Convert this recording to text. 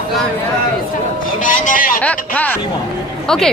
Okay.